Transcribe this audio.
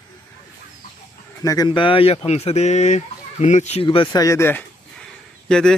Nagenba ia pangsade mino chu·gipasa iade. Iade.